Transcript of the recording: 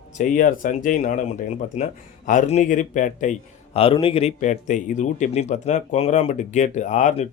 செய்யார் சஞ்சய் நாடகமன்றம் எங்கன்னு பார்த்தீங்கன்னா அருணகிரிப்பேட்டை. அருணகிரிப்பேட்டை. இது ரூட் எப்படின்னு பார்த்தீங்கன்னா கொங்கராம்பட்டு கேட்டு ஆர்னி.